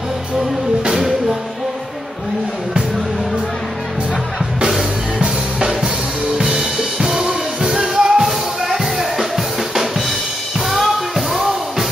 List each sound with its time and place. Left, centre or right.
6.3 s music: centre
8.2 s music: centre
10.7 s music: centre